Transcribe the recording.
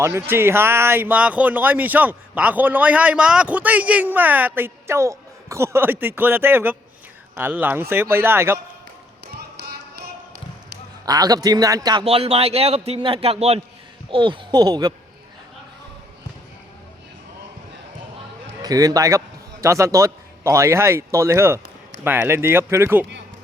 อนุจีให้มาโคนน้อยมีช่อง มาโคนน้อยให้มาคูตี้ยิงมาติดเจ้า ติดโคนเทพครับ หันหลังเซฟไว้ได้ครับ ครับทีมงานกากบอลมาอีกแล้วครับทีมงานกากบอลโอ้โหครับ คืนไปครับจอห์นซันโตสต่อยให้โตเลเฮอร์แหมเล่นดีครับเพลิคุ